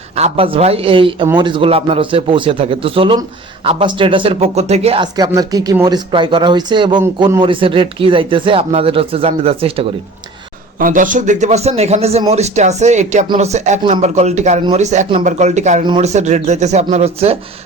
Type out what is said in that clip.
আব্বাস ভাই এই মরিচগুলো আপনার হচ্ছে পৌঁছে থাকে। তো চলুন, আব্বাস ট্রেডার্সের পক্ষ থেকে আজকে আপনার কি কি মরিচ ক্রয় করা হয়েছে এবং কোন মরিচের রেট কি যাইতেছে আপনাদের হচ্ছে জানিয়ে দেওয়ার চেষ্টা করি। দর্শক দেখতে পাচ্ছেন, এখানে যে মরিচটা আছে এটি আপনার হচ্ছে 1 number quality current মরিচ। 1 number quality current মরিচের রেট যাইতেছে আপনার হচ্ছে